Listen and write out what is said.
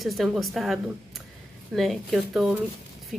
Vocês tenham gostado, né? Que eu tô me